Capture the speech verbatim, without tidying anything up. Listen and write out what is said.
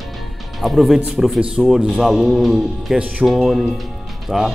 Aproveite os professores, os alunos, questione, tá?